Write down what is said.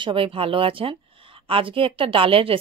সবাই ভালো আছেন। আজকে একটা ডালের।